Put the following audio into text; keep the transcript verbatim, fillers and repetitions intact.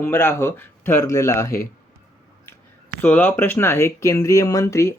बुमराह ठरलेला आहे. सोळावा प्रश्न आहे, केंद्रीय मंत्री.